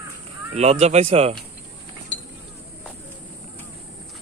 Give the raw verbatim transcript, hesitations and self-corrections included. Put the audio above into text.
লজ্জা পাইছ?